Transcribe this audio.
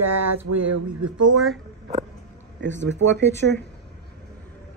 Guys, where we before. This is the before picture.